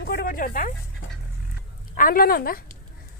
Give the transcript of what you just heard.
ఇంకోటి కూడా చూద్దాం. ఆన్లోనే ఉందా?